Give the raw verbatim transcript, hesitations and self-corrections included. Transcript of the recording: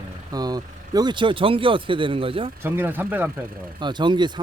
어, 여기 저 전기 어떻게 되는 거죠? 전기는 삼백 암페어 들어가요. 아, 전기.